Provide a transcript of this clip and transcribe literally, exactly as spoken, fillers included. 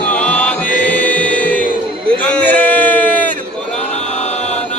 Mahadev.